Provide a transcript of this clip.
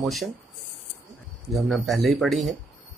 Motion, जो हमने पहले ही पढ़ी है।